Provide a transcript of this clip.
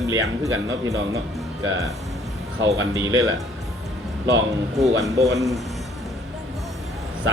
แหลมๆคือกันเนาะพี่น้องเนาะก็ เข้ากันดีเลยแหละ ลองคู่กันบ่มัน